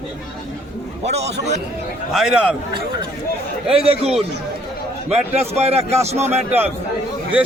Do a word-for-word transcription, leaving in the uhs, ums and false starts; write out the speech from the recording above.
Viral. এই দেখুন ম্যাড্রাস পায়রা, কাসমা ম্যাড্রাস।